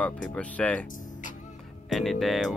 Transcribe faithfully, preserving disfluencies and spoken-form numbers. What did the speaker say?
What people say. Any day.